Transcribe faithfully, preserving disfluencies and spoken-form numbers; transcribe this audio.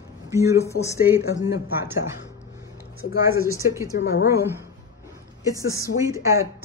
Beautiful state of Nevada. So guys, I just took you through my room. It's a suite at